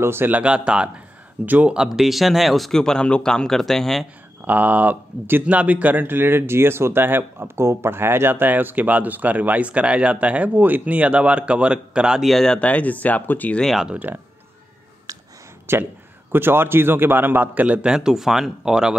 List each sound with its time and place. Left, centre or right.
0.0 s a man's voice: right
0.3 s speech: right
1.4 s speech: right
1.7 s speech: centre
4.5 s speech: right
5.5 s speech: right
10.5 s speech: right; by 12.2 s centre
12.2 s speech: centre
12.5 s speech: left
14.1 s speech: right
15.7 s a man's voice: right
17.6 s speech: centre